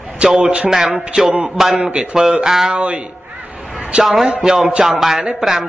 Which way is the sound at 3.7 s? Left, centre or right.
Right.